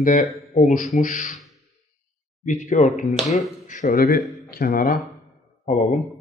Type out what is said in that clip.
Oluşmuş bitki örtümüzü şöyle bir kenara alalım.